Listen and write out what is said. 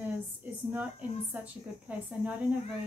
Is not in such a good place. They're not in a very